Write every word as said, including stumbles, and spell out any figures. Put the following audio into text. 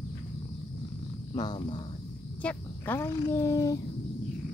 ももちゃん、かわいいね。